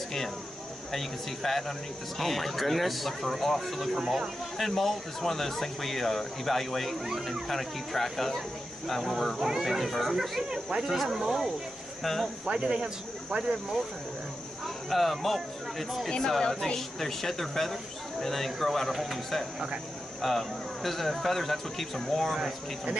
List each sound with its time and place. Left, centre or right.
0.9 s speech: centre
9.7 s speech: centre
12.0 s speech: centre
12.4 s speech: right
14.9 s speech: centre
16.1 s speech: centre